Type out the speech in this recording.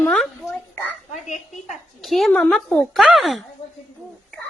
মা কে মামা পোকা?